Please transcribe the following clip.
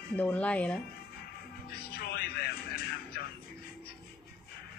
โดนไล่แล้ว Destroy them and have done with it.